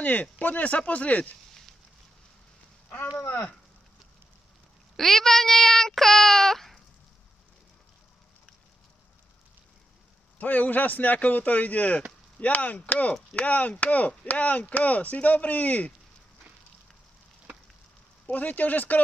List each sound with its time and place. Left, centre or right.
0.0 s speech: left
4.9 s speech: centre
10.4 s speech: left
18.2 s speech: left